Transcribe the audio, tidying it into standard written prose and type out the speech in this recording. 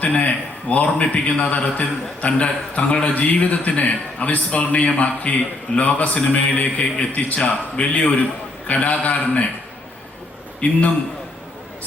ത്തിനെ ഓർമ്മിപ്പിക്കുന്ന തരത്തിൽ തങ്ങളുടെ ജീവിതത്തിനെ അവിസ്മരണീയമാക്കി ലോക സിനിമയിലേക്ക് എത്തിച്ച വലിയൊരു കലാകാരനെ ഇന്നും.